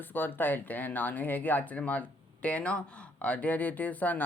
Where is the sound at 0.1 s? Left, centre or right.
Left.